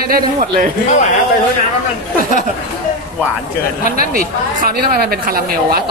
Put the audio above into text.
ได้ทั้งหมดเลย ไม่ไหวแล้วไปเท่าน้ำมัน หวานเกิน มันนั่นดิคราวนี้ทำไมมันเป็นคาราเมลวะ